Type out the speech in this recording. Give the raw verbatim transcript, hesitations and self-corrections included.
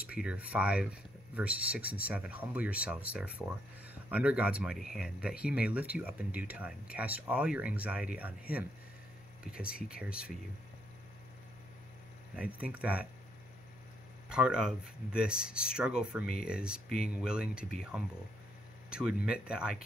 Peter five, verses six and seven, humble yourselves, therefore, under God's mighty hand, that he may lift you up in due time. Cast all your anxiety on him, because he cares for you. And I think that part of this struggle for me is being willing to be humble, to admit that I